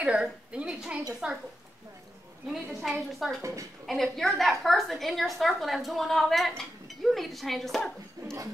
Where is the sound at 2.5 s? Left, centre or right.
Centre.